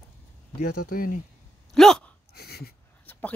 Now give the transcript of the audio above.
Di ata to yun eh. Lo!